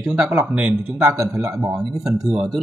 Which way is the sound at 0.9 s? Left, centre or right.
Right.